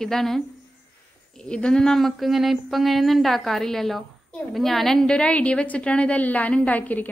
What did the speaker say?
ഇതാണ്. ഇതൊന്നും നമുക്കിങ്ങനെ ഇപ്പം ഇങ്ങനെയൊന്നും ഉണ്ടാക്കാറില്ലല്ലോ. അപ്പം ഞാൻ എന്റെ ഒരു ഐഡിയ വെച്ചിട്ടാണ് ഇതെല്ലാം ഉണ്ടാക്കിയിരിക്കുന്നത്.